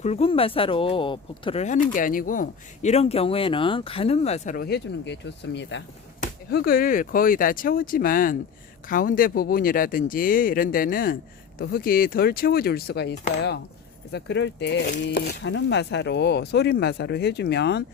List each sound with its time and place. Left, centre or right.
0.0 s speech: left